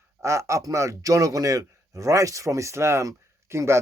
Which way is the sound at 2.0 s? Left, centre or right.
Right.